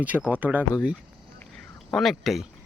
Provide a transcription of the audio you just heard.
নিচে কতটা গভীর, অনেকটাই।